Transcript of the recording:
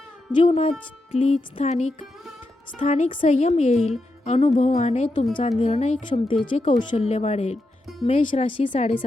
जीवनातली स्थानिक स्थानिक संयम येईल. अनुभवाने तुमचा निर्णय क्षमतेचे कौशल्य वाढेल. मेष राशी. 7.5.